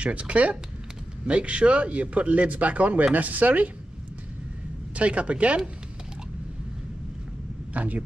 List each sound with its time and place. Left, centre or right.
0.0 s speech: right
4.9 s speech: right
7.7 s speech: right